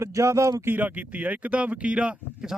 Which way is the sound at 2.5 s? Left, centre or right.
Centre.